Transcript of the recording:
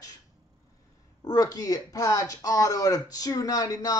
Rookie patch auto out of 299.